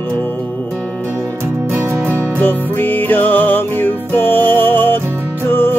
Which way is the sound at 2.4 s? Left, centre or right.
Left.